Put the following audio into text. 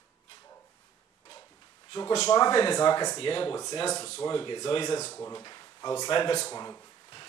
Što ko Švabe ne zakasni, jebo sestru svoju gezoizensku, onu, auslendersku, onu.